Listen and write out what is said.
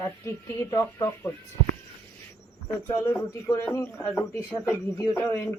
আর টিকটিকি টক টক করছে। তো চলো রুটি করে নিই, আর রুটির সাথে ভিডিওটাও এন্ড।